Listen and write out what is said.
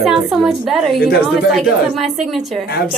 Sounds so much better, you know? It's like my signature.